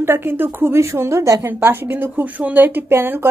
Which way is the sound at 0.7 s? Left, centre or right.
Right.